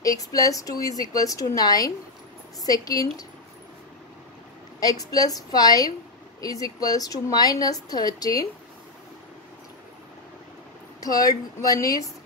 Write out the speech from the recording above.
X plus 2 is equals to 9. Second, x plus 5 is equals to minus 13. Third one is